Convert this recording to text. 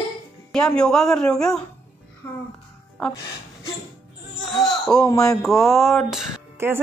ये आप योगा कर रहे हो क्या? हाँ। आप ओ my God, कैसे?